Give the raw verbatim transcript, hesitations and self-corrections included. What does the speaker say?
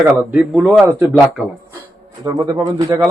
Colour, deep blue আর হচ্ছে black colour. এটার মধ্যে পাবেন দুইটা কালার।